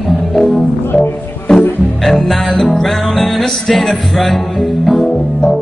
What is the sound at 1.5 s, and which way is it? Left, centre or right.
Music, centre.